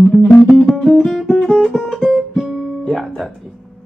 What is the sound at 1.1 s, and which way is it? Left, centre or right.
Guitar, centre.